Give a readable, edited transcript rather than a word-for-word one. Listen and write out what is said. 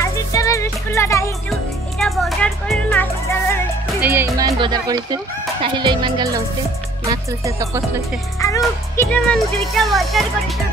আশীৰ্বাদৰ স্কুলত আহিছো, এতিয়া বজাৰ কৰিম আশীৰ্বাদৰ স্কুল। এইয়া ইমান বজাৰ কৰিছে, চাহিলে ইমান গাল লৈছে, মাছ লৈছে, চকচ লৈছে। আৰু কেইটামান দুইটা বজাৰ কৰিছো।